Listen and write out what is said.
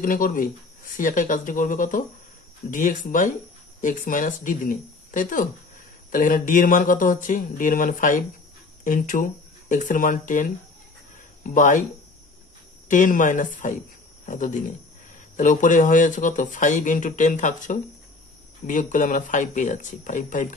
দিনে করবে? সি একাই কাজটি করবে কত? Dx by x minus d দিনে, তাই তো? তাহলে এখানে ডি এর মান কত হচ্ছে? ডি এর মান 5 ইন্টু এক্স এর মান 10 by 10 minus 5 এত দিনে। তাহলে উপরে হয়ে যাচ্ছে কত? 5 ইন্টু 10 থাকছো, বিয়োগ করলে আমরা 5 পেয়ে যাচ্ছি। 5 5।